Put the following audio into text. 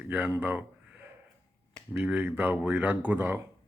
জ্ঞান দাও, বিবেক দাও, বৈরাগ্য দাও।